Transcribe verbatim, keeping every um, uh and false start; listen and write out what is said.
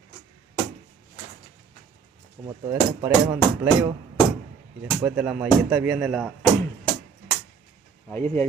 Como todas estas paredes son de play, y después de la mallita viene la... Ahí sí.